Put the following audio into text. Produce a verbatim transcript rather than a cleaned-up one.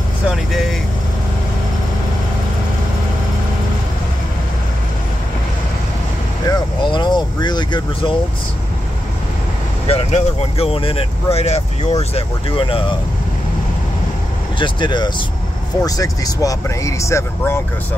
Sunny day. Yeah, all in all, really good results. We got another one going in it right after yours that we're doing a, we just did a four sixty swap in an eighty-seven Bronco, so.